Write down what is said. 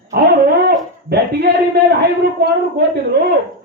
ಅವರು ಬೆಟಗೇರಿ ಮೇಲೆ ಹೈದ್ರು ಕೋಣರು ಗೋತಿದ್ರು.